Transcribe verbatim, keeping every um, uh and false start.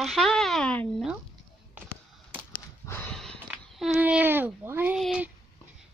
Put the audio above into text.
Aha, no. Uh, why?